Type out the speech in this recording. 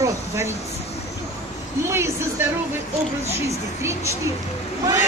Творится. Мы за здоровый образ жизни. 3, 4. Мы